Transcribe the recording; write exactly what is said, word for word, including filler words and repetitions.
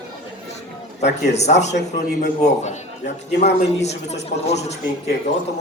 Tak jest, zawsze chronimy głowę. Jak nie mamy nic, żeby coś podłożyć miękkiego, to